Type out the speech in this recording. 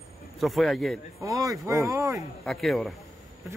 Eso fue ayer. Hoy, fue hoy. ¿A qué hora?